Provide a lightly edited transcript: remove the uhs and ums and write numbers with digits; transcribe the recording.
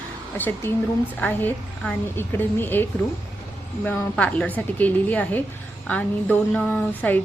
असे तीन रूम्स आहेत आणि इकडे मी एक रूम पार्लरसाठी केलेली आहे आणि दोन साईड.